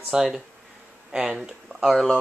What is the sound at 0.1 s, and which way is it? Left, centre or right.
Speech, centre.